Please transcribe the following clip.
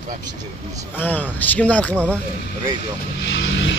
Вообще televizor. Ha, hech kim narx qilmadi. Reyd yo'q.